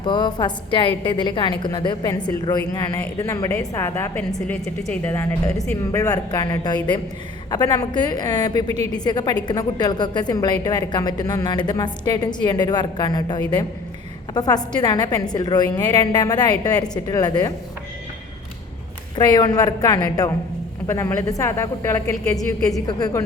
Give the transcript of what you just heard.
അപ്പോൾ ഫസ്റ്റായിട്ട് ഇതിൽ കാണിക്കുന്നത് പെൻസിൽ ഡ്രോയിങ് ആണ്. ഇത് നമ്മുടെ സാധാ പെൻസിൽ വെച്ചിട്ട് ചെയ്തതാണ് കേട്ടോ. ഒരു സിമ്പിൾ വർക്കാണ് കേട്ടോ ഇത്. അപ്പോൾ നമുക്ക് PPTTC ഒക്കെ പഠിക്കുന്ന കുട്ടികൾക്കൊക്കെ സിമ്പിളായിട്ട് വരക്കാൻ പറ്റുന്ന ഒന്നാണ് ഇത്. മസ്റ്റായിട്ടും ചെയ്യേണ്ട ഒരു വർക്കാണ് കേട്ടോ ഇത്. അപ്പോൾ ഫസ്റ്റ് ഇതാണ് പെൻസിൽ ഡ്രോയിങ്. രണ്ടാമതായിട്ട് വരച്ചിട്ടുള്ളത് ക്രയോൺ വർക്കാണ് കേട്ടോ. അപ്പോൾ നമ്മളിത് സാധാ കുട്ടികളൊക്കെ LKG UKGക്കൊക്കെ.